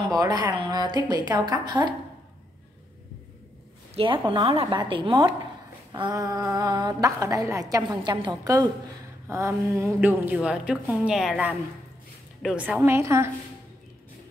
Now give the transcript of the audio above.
Bộ là hàng thiết bị cao cấp hết. Giá của nó là 3 tỷ mốt. Đất ở đây là 100% thổ cư. Đường dựa trước nhà làm đường 6 m ha.